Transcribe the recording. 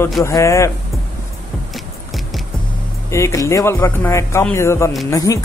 जो है एक लेवल रखना है, कम या ज़्यादा नहीं।